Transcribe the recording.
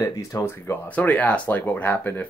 These tomes could go off. Somebody asked like what would happen if